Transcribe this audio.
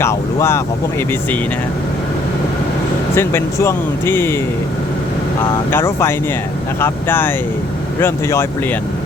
ก่าหรือว่าของพวก ABC นะฮะ ซึ่งเป็นช่วงที่ การรถไฟเนี่ยนะครับได้เริ่มทยอยเปลี่ยน